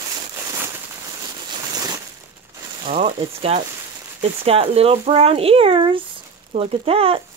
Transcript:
Oh, it's got little brown ears. Look at that.